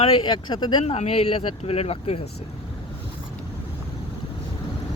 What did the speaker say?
একসাথে দেন, আমি এই চারটে প্লেট বাকি করে খাচ্ছি।